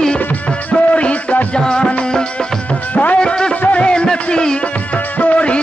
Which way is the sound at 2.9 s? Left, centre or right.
Left.